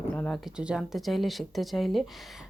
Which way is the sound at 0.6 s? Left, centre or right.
Centre.